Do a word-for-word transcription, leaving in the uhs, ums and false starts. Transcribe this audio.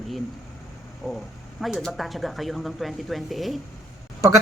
Oh, ngayon, magtatyaga kayo hanggang twenty twenty-eight.